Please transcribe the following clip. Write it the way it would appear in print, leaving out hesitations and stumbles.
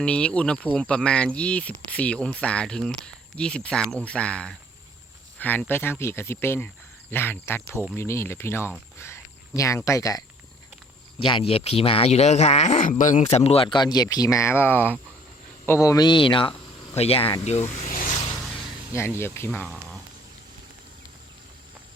นี้อุณหภูมิประมาณ 24 องศาถึง 23 องศา หันไปทางพี้ก็สิเป็นร้านตัดผมอยู่นี่แหละพี่น้อง ย่างไปกะย่านเหยียบขี้หมาอยู่เด้อค่ะ เบิ่งสำรวจก่อน เหยียบขี้หมาบ่ โอ้ บ่มีเนาะ ข้อยย่านอยู่ ย่านเหยียบขี้หมา